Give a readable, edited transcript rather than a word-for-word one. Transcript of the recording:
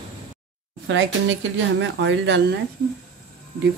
Fry करने के लिए हमें ऑयल डालना है इसमें। डीप।